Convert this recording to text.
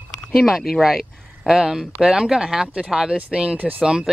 He might be right. But I'm gonna have to tie this thing to something.